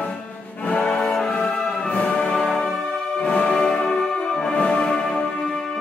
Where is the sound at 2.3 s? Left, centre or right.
Centre.